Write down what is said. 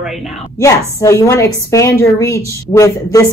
Right now. Yes, so you want to expand your reach with this